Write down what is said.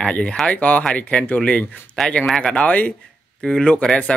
អាចហើយក៏ Harry Kane ចូលលេងតែយ៉ាងណាក៏ដោយគឺលោក Gareth។